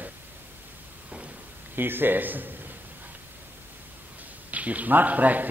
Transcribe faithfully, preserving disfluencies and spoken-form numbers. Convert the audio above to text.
He says, if not practiced,